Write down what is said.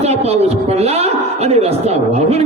पाऊस पडला आणि रस्ता वाहून.